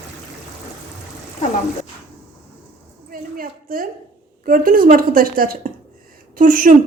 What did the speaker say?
Tamamdır. Bu benim yaptığım. Gördünüz mü arkadaşlar? Turşum.